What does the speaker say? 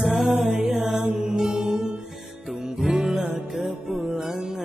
Sayangmu, tunggulah kepulangan.